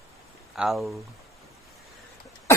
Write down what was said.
Au.